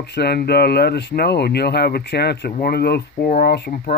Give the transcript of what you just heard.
And let us know, and you'll have a chance at one of those four awesome prizes.